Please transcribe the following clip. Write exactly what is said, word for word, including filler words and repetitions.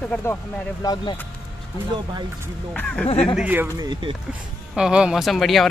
तो कर दो हमारे ब्लॉग में। झीलो भाई झीलो, जिंदगी अपनी। ओहो मौसम बढ़िया हो।